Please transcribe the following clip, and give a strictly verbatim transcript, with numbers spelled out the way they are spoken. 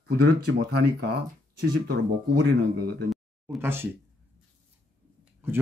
부드럽지 못하니까 칠십 도로 못 구부리는 거거든요. 다시. 그죠?